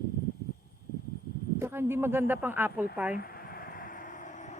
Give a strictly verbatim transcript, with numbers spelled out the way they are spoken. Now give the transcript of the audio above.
Saka hindi maganda pang apple pie.